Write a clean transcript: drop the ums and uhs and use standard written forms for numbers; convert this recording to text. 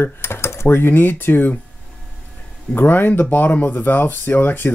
Where you need to grind the bottom of the valve seal, actually.